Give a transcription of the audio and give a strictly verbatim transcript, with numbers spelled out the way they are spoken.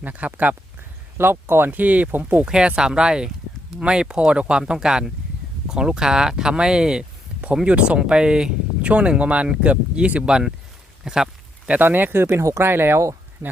นะครับกับ รอบก่อนที่ผมปลูกแค่ สาม ไร่ ไม่พอต่อความต้องการ ของลูกค้าทำให้ผมหยุดส่งไปช่วงหนึ่งประมาณเกือบ ยี่สิบ วัน นะครับ แต่ตอนนี้คือเป็น หก ไร่แล้วนะ